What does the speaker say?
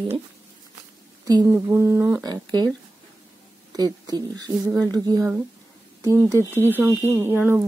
3 পূর্ণ 1-এর 33 is equal to কি হবে? 3 33 অঙ্কি 99।